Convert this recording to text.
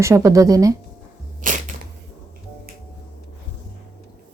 अशा पद्धतीने.